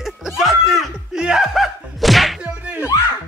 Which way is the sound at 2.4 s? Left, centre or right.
Centre.